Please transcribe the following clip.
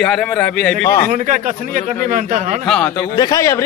बिहार में रहबे अभी। हुनकर कथनी या करनी में अंतर है। हाँ, तो देखा।